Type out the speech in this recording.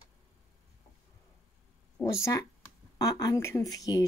Was that... I'm confused.